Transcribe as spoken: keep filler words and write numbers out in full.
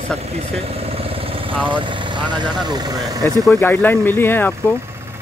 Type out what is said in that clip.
सख्ती से आना जाना रोक रहे हैं। ऐसी कोई गाइडलाइन मिली है आपको?